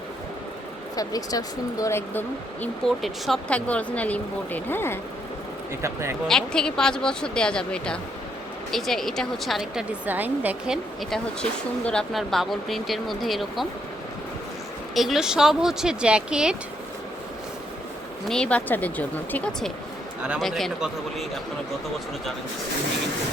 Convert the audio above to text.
ফ্যাব্রিক্সটাও সুন্দর, একদম ইম্পোর্টেড, সব থাকবে অরিজিনাল ইম্পোর্টেড। হ্যাঁ, এটা আপনার 1 থেকে 5 বছর দেওয়া যাবে এটা। এই যে এটা হচ্ছে আরেকটা ডিজাইন দেখেন, এটা হচ্ছে সুন্দর আপনার বাবল প্রিন্টের মধ্যে এরকম। এগুলো সব হচ্ছে জ্যাকেট মেয়ে বাচ্চাদের জন্য, ঠিক আছে? দেখেন। আর আমাদের একটা কথা বলি, আপনারা গত বছরে জানেন যে সুইমিং।